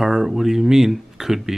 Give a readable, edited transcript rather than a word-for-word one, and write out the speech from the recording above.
What do you mean, could be?